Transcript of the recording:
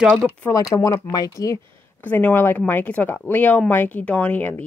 dug for like the one of Mikey, because I know I like Mikey. So I got Leo, Mikey, Donnie, and the